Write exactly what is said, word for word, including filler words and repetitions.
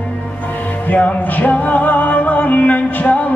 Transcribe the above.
Yang jalan dan jalan.